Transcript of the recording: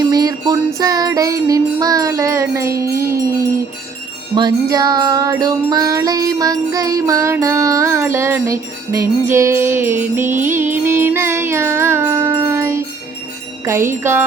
புன்சடை நின்மலனை மஞ்சாடும் மலை மங்கை மணாளனை நெஞ்சே நீ நினையாய். கைகா.